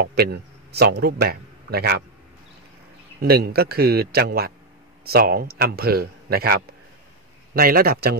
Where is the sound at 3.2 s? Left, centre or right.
Right.